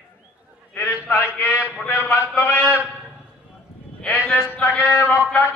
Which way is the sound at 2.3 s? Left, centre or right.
Left.